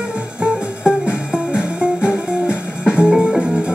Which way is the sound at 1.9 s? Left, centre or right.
Left.